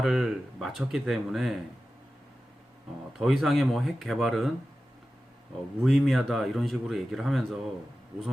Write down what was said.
마쳤기 때문에 더 이상의 뭐 핵 개발은 무의미하다 이런 식으로 얘기를 하면서.